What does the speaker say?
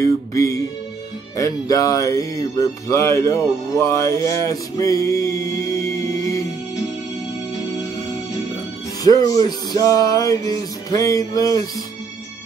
Be? And I replied, oh, why ask me? Suicide is painless.